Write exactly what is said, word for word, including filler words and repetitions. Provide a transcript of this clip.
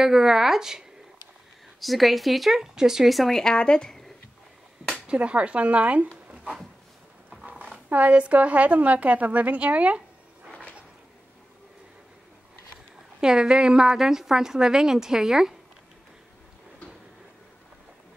Garage, which is a great feature, just recently added to the Heartland line. Now let us go ahead and look at the living area. We have a very modern front living interior.